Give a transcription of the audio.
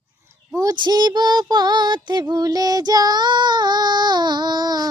বুঝিব পথ ভুলে যা।